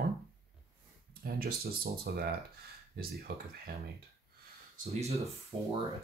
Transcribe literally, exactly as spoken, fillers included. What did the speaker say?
And just distal to that is the hook of hamate. So these are the four.